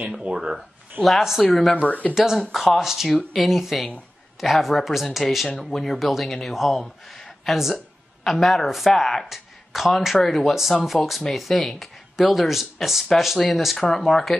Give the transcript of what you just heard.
In order. Lastly, remember, it doesn't cost you anything to have representation when you're building a new home. As a matter of fact, contrary to what some folks may think, builders, especially in this current market,